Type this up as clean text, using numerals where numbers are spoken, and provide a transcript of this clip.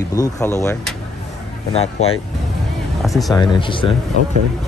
Blue colorway, but not quite. I see something interesting. Okay.